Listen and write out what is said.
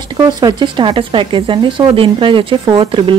Next course వచ్చి starters package అండి. So దీని ప్రైస్ వచ్చి 4999.